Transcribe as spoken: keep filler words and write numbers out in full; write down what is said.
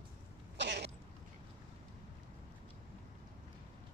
(no speech)